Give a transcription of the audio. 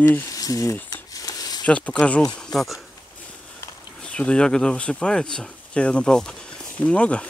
Есть. Сейчас покажу, как сюда ягода высыпается. Я ее набрал немного.